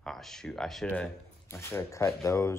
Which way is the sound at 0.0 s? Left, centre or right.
Centre.